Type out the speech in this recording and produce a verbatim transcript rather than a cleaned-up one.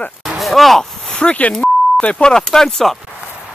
Oh, freaking they put a fence up.